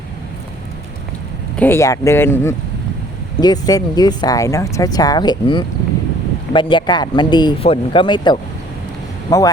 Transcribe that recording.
แค่อยากเดิน ยืดเส้นยืดสายเนาะเช้าๆเห็น บรรยากาศมันดีฝนก็ไม่ตก เมื่อวาน